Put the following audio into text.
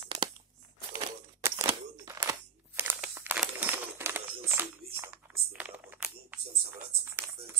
Он зеленый и хорошо предложил сегодня вечером после работы, ну, всем собраться в кафе.